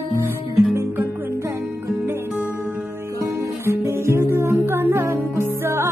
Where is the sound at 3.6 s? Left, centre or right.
Right.